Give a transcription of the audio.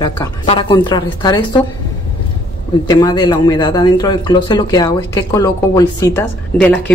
Acá. Para contrarrestar esto, el tema de la humedad adentro del closet, lo que hago es que coloco bolsitas de las que